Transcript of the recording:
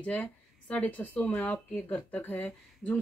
जाए, 650 में आपके घर तक है। जो।